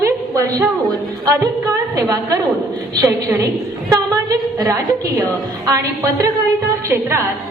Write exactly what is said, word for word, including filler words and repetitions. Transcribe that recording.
वीस वर्षाहून अधिक काळ सेवा करून शैक्षणिक, सामाजिक, राजकीय आणि पत्रकारिता क्षेत्रात.